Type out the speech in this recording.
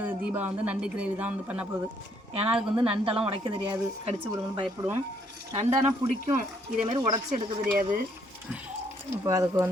தீபா வந்து நண்டு கிரேவி தான் வந்து பண்ண போகுது. ஏன்னா அதுக்கு வந்து நண்டெல்லாம் உடைக்க தெரியாது, கடிச்சு விடுவோம்னு பயப்படுவோம். நண்டானா பிடிக்கும், இதே மாதிரி உடச்சி எடுக்க தெரியாது. இப்போ அதுக்கு வந்து.